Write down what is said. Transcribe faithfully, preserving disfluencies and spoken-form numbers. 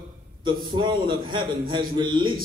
The throne of heaven has released.